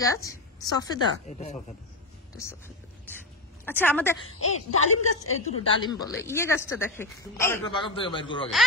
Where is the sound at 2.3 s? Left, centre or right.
Centre.